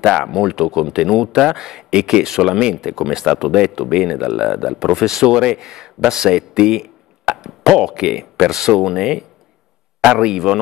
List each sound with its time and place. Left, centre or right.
0.1 s speech: centre
1.9 s speech: right
10.2 s speech: centre